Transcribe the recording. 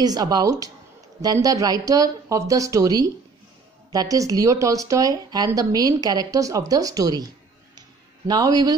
Is about, then the writer of the story, that is Leo Tolstoy, and the main characters of the story. Now we will